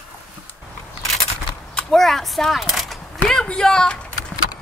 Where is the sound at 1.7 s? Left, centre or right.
Centre.